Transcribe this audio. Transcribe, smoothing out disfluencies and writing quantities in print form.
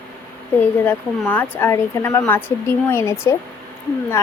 তো এই যে দেখো মাছ, আর এখানে আবার মাছের ডিমও এনেছে।